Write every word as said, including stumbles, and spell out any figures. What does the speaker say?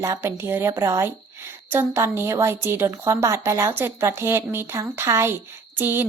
แล้วเป็นที่เรียบร้อย จนตอนนี้ วาย จี โดนคว่ำบาตรไปแล้ว เจ็ด ประเทศมีทั้งไทย จีน